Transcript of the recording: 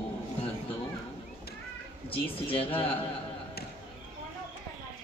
भक्तों, जिस जगह।